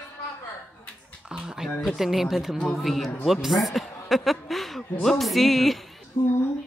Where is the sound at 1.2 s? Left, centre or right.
Centre.